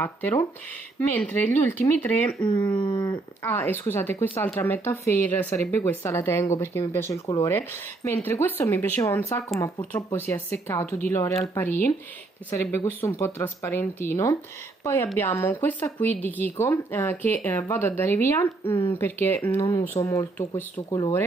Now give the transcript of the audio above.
Mentre gli ultimi tre, ah, e scusate, quest'altra Matte Affair sarebbe questa, la tengo perché mi piace il colore, mentre questo mi piaceva un sacco ma purtroppo si è seccato, di L'Oreal Paris, che sarebbe questo un po' trasparentino. Poi abbiamo questa qui di Kiko, che vado a dare via, perché non uso molto questo colore.